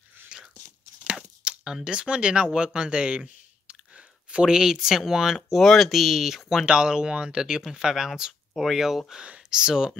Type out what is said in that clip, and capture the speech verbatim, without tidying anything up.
Um, this one did not work on the forty-eight cent one or the one dollar one, the three point five ounce Oreo. So.